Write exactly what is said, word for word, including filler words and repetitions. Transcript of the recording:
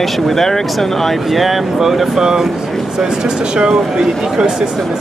With Ericsson, I B M, Vodafone. So it's just to show the ecosystem is